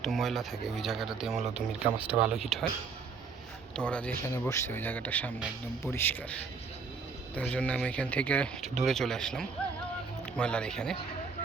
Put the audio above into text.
একটু ময়লা থাকে, ওই জায়গাটাতে মূলত মিরকা মাছটা ভালো হিট হয়। তো ওরা যেখানে বসছে ওই জায়গাটার সামনে একদম পরিষ্কার, তার জন্য আমি এখান থেকে একটু দূরে চলে আসলাম ময়লার এখানে।